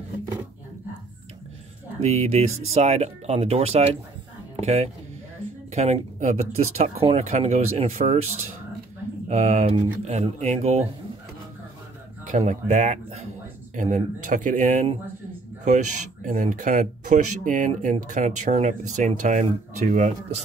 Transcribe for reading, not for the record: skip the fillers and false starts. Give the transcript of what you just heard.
The side on the door side, okay, kind of this top corner kind of goes in first at an angle, kind of like that, and then tuck it in, push, and then kind of push in and kind of turn up at the same time to